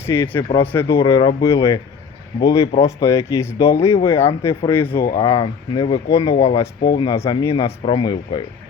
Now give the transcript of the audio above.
Всі ці процедури робили, були просто якісь доливи антифризу, а не виконувалась повна заміна з промивкою.